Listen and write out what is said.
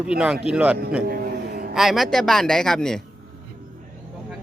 พี่น้องกินรถ ไอ้ายมาแต่บ้านใดครับนี่